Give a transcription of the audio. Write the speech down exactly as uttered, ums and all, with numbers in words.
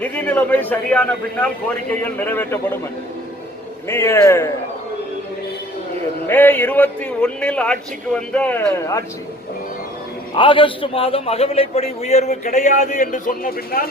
நிதி நிலைமை சரியான பின்னால் கோரிக்கைகள் நிறைவேற்றப்படும் என்று. நீங்க மே இருபத்தி ஒன்னில் ஆட்சிக்கு வந்த ஆட்சி ஆகஸ்ட் மாதம் அகவிலைப்படி உயர்வு கிடையாது என்று சொன்ன பின்னால்.